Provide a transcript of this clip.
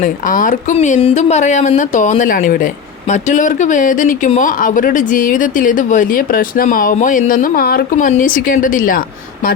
ആർക്കും എന്തും പറയാമെന്ന തോന്നലാണിവിടെ. മറ്റുള്ളവർക്ക് വേദനിക്കുമോ, അവരുടെ ജീവിതത്തിൽ ഇത് വലിയ പ്രശ്നമാവുമോ എന്നൊന്നും ആർക്കും അന്വേഷിക്കേണ്ടതില്ല.